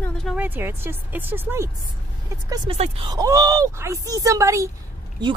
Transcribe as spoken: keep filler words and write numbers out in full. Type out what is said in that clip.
No, there's no reds here. It's just, it's just lights. It's Christmas lights. Oh, I see somebody. You